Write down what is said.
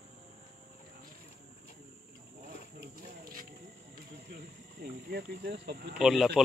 India ପିଚରେ ସବୁ। ପଡ଼ିଲା।